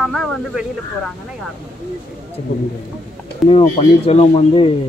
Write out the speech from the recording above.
வந்து வெளியில போறாங்கன்னா யாரும் இன்னும் பன்னீர்செல்வம் வந்து.